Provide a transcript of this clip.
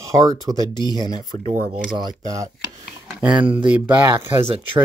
Heart with a D in it for Doorables. I like that. And the back has a